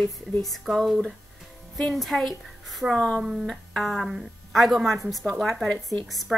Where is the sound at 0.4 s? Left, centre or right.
Centre.